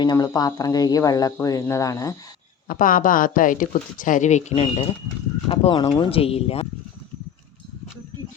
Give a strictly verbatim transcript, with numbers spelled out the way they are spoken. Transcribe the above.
നമ്മൾ പാത്രം കഴുകി വെള്ളമൊക്കെ വീഴുന്നതാണ്. അപ്പോൾ ആ ഭാഗത്തായിട്ട് കുത്തിച്ചാരി വെക്കുന്നുണ്ട്. അപ്പോൾ ഉണങ്ങുകയും ചെയ്യില്ല.